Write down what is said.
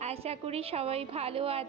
আশা করি সবাই ভালো।